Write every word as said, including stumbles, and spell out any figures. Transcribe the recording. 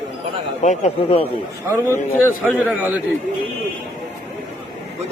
কয়েকটা ছোট আছে। সর্বোচ্চ ছয়শো টাকা হলে ঠিক।